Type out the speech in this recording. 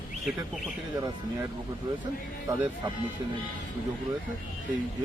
স্টেটের পক্ষ থেকে যারা সিনিয়র অ্যাডভোকেট রয়েছেন তাদের সাবমিশনের সুযোগ রয়েছে। সেই যে